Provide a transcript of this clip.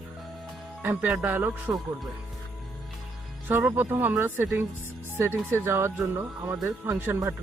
Ampere dialogue show করবে। সর্বপ্রথম আমরা সেটিংসে যাওয়ার জন্য আমাদের ফাংশন বাটন।